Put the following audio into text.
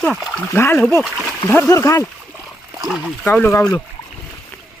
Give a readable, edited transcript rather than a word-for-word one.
घाल हो, धर धर घाल. गावलो गावलो.